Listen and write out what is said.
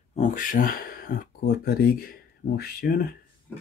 Oksa, akkor pedig most jön.